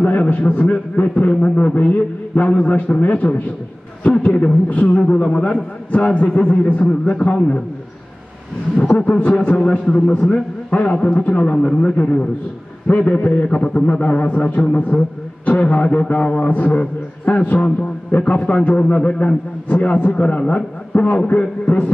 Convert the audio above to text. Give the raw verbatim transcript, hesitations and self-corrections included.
Dayanışmasını ve T M M B'yi yalnızlaştırmaya çalıştı. Türkiye'de hukuksuz uygulamalar sadece Gezi ile sınırlı da kalmıyor. Hukukun siyasallaştırılmasını hayatın bütün alanlarında görüyoruz. H D P'ye kapatılma davası açılması, Ç H D davası, en son ve Kaftancıoğlu'na verilen siyasi kararlar bu halkı teslim